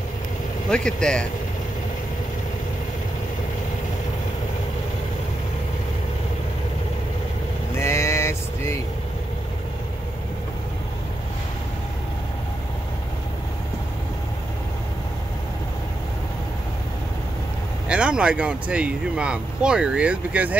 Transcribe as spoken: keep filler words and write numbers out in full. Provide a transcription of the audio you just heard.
Look at that. Nasty. And I'm not gonna tell you who my employer is because